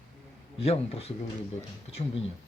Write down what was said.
Я вам просто говорю об этом. Почему бы нет?